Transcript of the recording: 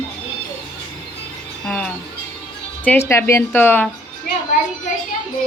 હા, ચેષ્ટા બેન તો.